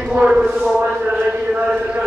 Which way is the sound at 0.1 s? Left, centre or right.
Centre.